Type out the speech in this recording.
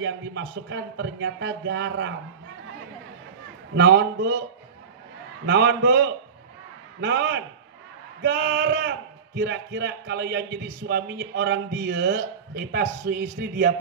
Yang dimasukkan ternyata garam. Naon, Bu? Naon, Bu? Naon? Garam. Kira-kira kalau yang jadi suaminya orang dia, kita istri dia.